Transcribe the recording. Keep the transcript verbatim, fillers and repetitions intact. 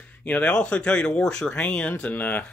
You know, they also tell you to wash your hands, and uh,